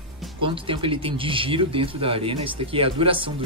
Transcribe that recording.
Quanto tempo ele tem de giro dentro da arena. Isso daqui é a duração do